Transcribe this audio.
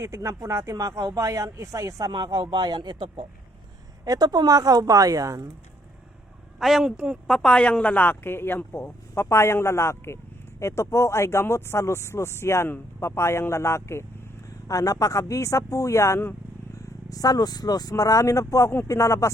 Titignan po natin, mga kaubayan, isa-isa, mga kaubayan. Ito po. Ito po, mga kaubayan, ay ang papayang lalaki. Yan po, papayang lalaki. Ito po ay gamot sa luslos yan, papayang lalaki. Napakabisa po yan sa luslos. Marami na po akong pinalabas.